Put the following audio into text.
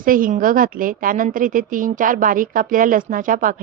हिंग घातले. त्यानंतर इथे 3-4 बारीक कापलेल्या लसणाच्या पाकळ्या.